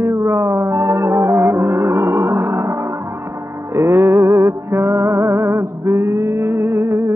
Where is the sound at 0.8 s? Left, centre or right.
Right.